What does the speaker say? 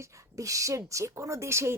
বিশ্বের যে কোনো দেশেই।